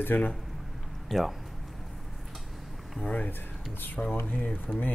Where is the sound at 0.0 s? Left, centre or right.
Left.